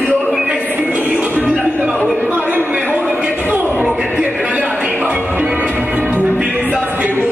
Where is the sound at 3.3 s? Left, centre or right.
Right.